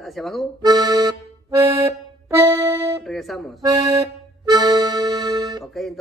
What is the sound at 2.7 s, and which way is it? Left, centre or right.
Music, centre.